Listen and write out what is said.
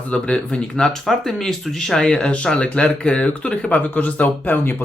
Dobry wynik. Na czwartym miejscu dzisiaj Charles Leclerc, który chyba wykorzystał pełnię.